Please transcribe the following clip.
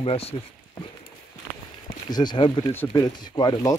Mastiff. This has hampered its abilities quite a lot.